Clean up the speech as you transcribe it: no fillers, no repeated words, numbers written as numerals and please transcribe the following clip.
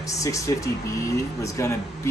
650B was gonna